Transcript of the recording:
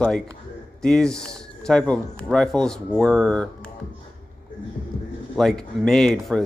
Like, these type of rifles were like made for